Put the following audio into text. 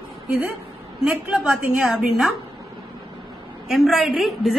இது நெக்ல பாத்தீங்க அப்படின்னா எம்ப்ராய்டரி டிசைன்.